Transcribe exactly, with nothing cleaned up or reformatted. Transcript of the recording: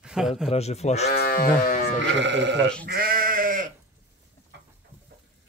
Tra- Traže flašice. Da. Sad čekaju flašice.